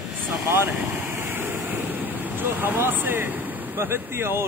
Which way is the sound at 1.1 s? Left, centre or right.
Right.